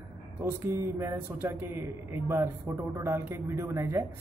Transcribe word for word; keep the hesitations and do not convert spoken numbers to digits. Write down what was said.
तो उसकी मैंने सोचा कि एक बार फ़ोटो वोटो डाल के एक वीडियो बनाई जाए।